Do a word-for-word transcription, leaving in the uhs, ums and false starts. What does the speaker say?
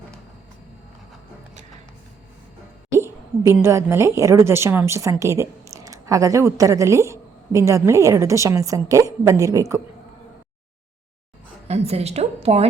ಬಿಂದು ಆದಮೇಲೆ ಎರಡು ದಶಮಾಂಶ ಸಂಖ್ಯೆ ಇದೆ. ಹಾಗಾದರೆ ಉತ್ತರದಲ್ಲಿ ಬಿಂದು ಆದಮೇಲೆ ಎರಡು ದಶಮಾಂಶ ಸಂಖ್ಯೆ ಬಂದಿರಬೇಕು. ಆನ್ಸರ್ ಎಷ್ಟು? ಪಾಯಿಂಟ್.